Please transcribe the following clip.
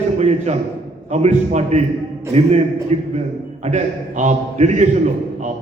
పోయి వచ్చాను. Communist party నిర్ణయం అంటే ఆ డెలిగేషన్లో ఆ